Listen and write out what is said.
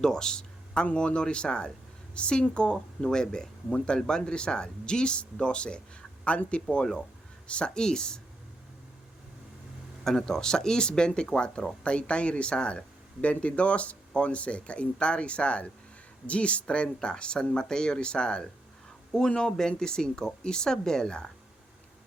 2, Angono Rizal. 5, 9, Montalban Rizal. 10, 12, Antipolo. 6, ano to? 6:24, Taytay Rizal. 22:11, Cainta Rizal. 10:30, San Mateo Rizal. 1:25, Isabela.